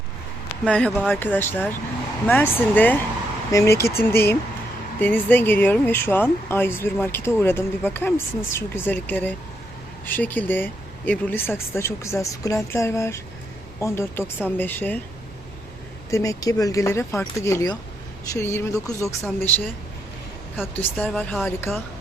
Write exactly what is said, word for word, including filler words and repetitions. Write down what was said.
Merhaba arkadaşlar. Mersin'de memleketimdeyim. Denizden geliyorum ve şu an A yüz bir markete uğradım. Bir bakar mısınız şu güzelliklere? Şu şekilde Ebruli saksıda çok güzel sukulentler var. on dört doksan beşe. Demek ki bölgelere farklı geliyor. Şöyle yirmi dokuz doksan beşe kaktüsler var. Harika.